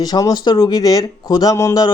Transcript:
যে সমস্ত রোগীদের ক্ষুধামন্দা।